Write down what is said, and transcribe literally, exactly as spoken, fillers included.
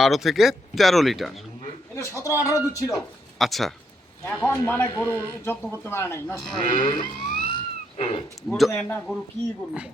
বারো থেকে তেরো লিটার। এটা সতেরো আঠারো দুধ ছিল। আচ্ছা। এখন মানে গরু যত্ন করতে পারে নাই, নষ্ট হয়ে গেছে। গরু দেখেন না, গরু কি গরু এটা?